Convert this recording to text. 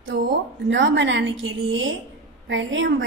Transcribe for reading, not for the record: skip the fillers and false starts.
तो ज्ञ बनाने के लिए पहले हम।